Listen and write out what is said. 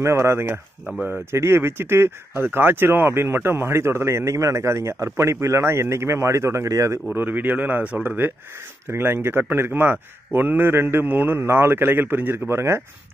வராதுங்க. நம்ம செடியை வச்சுட்டு அது காய்ச்சிரும் அப்படின்னு மட்டும் மாடி தோட்டத்தில் என்றைக்குமே நினைக்காதீங்க. அர்ப்பணிப்பு இல்லைன்னா என்றைக்குமே மாடி தோட்டம் கிடையாது. ஒரு ஒரு வீடியோலையும் நான் சொல்கிறது சரிங்களா. இங்கே கட் பண்ணியிருக்குமா, 1 2 3 4 கிளைகள் பிரிஞ்சிருக்கு பாருங்கள்.